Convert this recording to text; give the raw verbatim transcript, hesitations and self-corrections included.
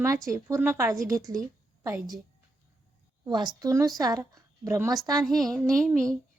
नियमाची पूर्ण काळजी घेतली पाहिजे. वास्तूनुसार ब्रह्मस्थान हे नेहमी.